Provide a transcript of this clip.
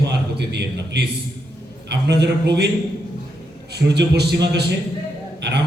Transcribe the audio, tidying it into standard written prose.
আর হতে দিয়েন না প্লিজ। আপনারা যারা প্রবীণ, সূর্য পশ্চিম আকাশে, আর।